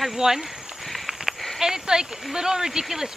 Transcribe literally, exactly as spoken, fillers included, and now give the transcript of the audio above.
Had one. And it's like little ridiculous.